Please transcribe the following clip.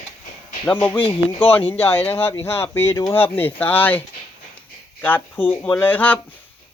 แล้วมาวิ่งหินก้อนหินใหญ่นะครับ อีก5 ปีดูครับนี่ทราย กัดผุหมดเลยครับ